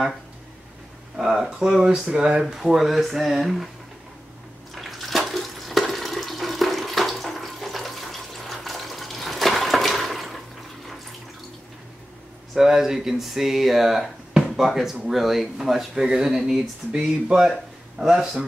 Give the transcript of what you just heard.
Closed to go ahead and pour this in. So as you can see, the bucket's really much bigger than it needs to be, but I left some